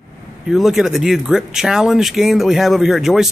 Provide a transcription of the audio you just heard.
You're looking at the new Grip Challenge game that we have over here at Joy.